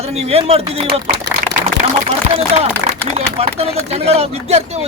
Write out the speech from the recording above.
ಆದರೆ ನೀವೇನು ಮಾಡ್ತಿದ್ದೀರಿ ಇವತ್ತು? ನಮ್ಮ ಬಡತನದ ಜನಗಳ ವಿದ್ಯಾರ್ಥಿ.